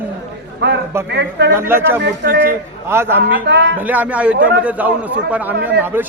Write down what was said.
लल्लाच्या मूर्तीची आज आम्ही भले आम्ही अयोध्यामध्ये जाऊ नसू, पण आम्ही महाबळेश्वर.